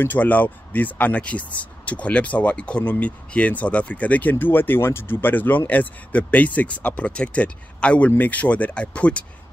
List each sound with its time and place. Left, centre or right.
0.0 s speech: left